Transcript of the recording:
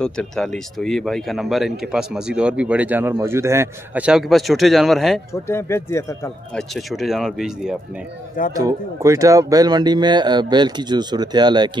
43। तो ये भाई का नंबर है, इनके पास मज़ीद और भी बड़े जानवर मौजूद हैं। अच्छा, आपके पास छोटे जानवर हैं? छोटे हैं, बेच दिया था कल। अच्छा, छोटे जानवर बेच दिए आपने। तो क्वेटा बैल मंडी में बैल की जो सूरत हाल है।